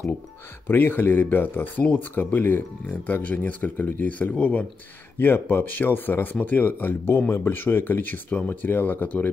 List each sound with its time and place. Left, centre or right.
0.7 s speech: left